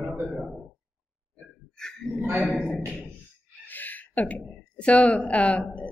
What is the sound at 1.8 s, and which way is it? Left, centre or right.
Speech, centre.